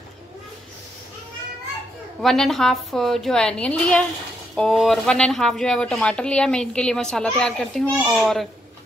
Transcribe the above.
1.5 जो है अनियन लिया है और 1.5 जो है वो टमाटर लिया है। मैं इनके लिए मसाला तैयार करती हूँ और।